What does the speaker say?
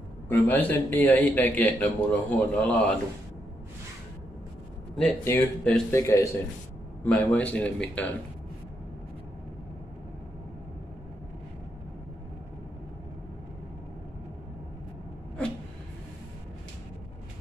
Kyllä mä sen tiedän itsekin, että mulla on huono laatu. Nettiyhteys tekee sen. Mä en voi sille mitään.